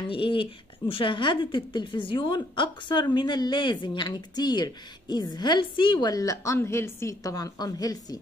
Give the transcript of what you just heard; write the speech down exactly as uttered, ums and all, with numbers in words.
إيه؟ مشاهدة التلفزيون أكثر من اللازم، يعني كتير، is healthy ولا unhealthy؟ طبعا unhealthy.